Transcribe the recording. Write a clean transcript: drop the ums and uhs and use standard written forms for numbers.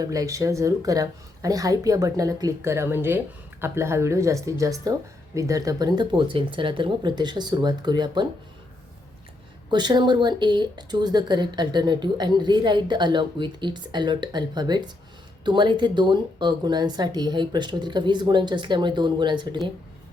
Like, share जरूर करा आणि हाईप या बटनाला क्लिक करा, म्हणजे आपला हा व्हिडिओ जास्तीत जास्त विद्यार्थ्यांपर्यंत पोहोचेल. चला तर मग प्रत्यक्षात सुरुवात करूया आपण. Question number 1A, choose the correct alternative and rewrite the along with its allotted alphabets. तुम्हाला इथे 2 गुणांसाठी, ही प्रश्नपत्रिका 20 गुणांची असल्यामुळे 2 गुणांसाठी.